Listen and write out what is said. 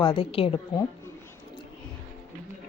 வதக்கி எடுப்போம்.